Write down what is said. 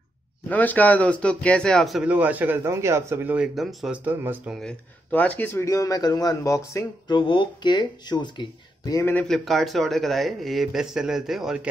नमस्कार दोस्तों, कैसे हैं आप सभी लोग। आशा करता हूं कि आप सभी लोग एकदम स्वस्थ और मस्त होंगे। तो आज की इस वीडियो में मैं करूंगा अनबॉक्सिंग प्रोवोक के शूज़ की। तो ये मैंने फ्लिपकार्ट से ऑर्डर कराए, ये बेस्ट सेलर थे और।